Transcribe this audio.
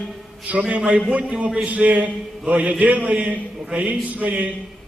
Що ми в майбутньому прийшли до єдиної української.